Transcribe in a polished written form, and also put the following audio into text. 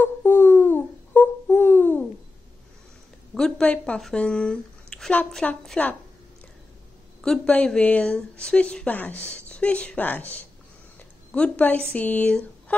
Hoo hoo, hoo hoo. Goodbye, puffin. Flap, flap, flap. Goodbye, whale. Swish, swash, swish, swash. Goodbye, seal.